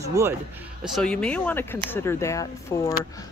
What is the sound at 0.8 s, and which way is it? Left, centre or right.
Speech, centre.